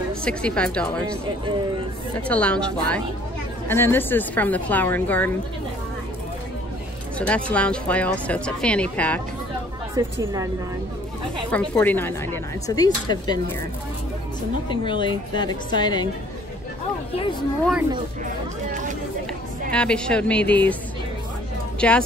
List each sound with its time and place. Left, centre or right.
0.2 s speech: centre
2.2 s speech: centre
7.2 s speech: centre
10.0 s a woman's voice: centre
11.5 s speech: centre
14.7 s speech: centre
18.7 s a sound: right
19.7 s speech: centre
21.7 s speech: centre